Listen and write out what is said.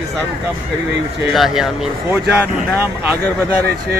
સારું કામ કરી રહ્યું છે. ઇલાહી આમીન. ખોજાનું નામ આગળ વધારે છે.